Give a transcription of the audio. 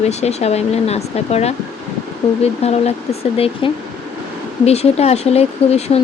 পরিবেশে সবাই মিলে নাস্তা করা খুবই ভালো লাগতেছে দেখে। বিষয়টা আসলে খুবই সুন্দর।